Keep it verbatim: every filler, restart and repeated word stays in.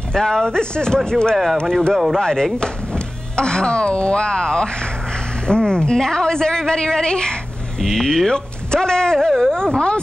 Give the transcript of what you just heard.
Now, this is what you wear when you go riding. Oh, wow. Mm. Now is everybody ready? Yep. Tally-ho! All.